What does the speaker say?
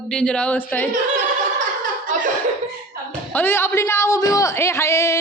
Danger अवस्था आहे. अरे, आपली नाव बिव ए हाय.